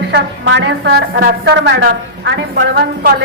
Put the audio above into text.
Mane sir, Raskar madam आणि Balwant college.